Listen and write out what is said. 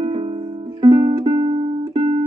(no speech)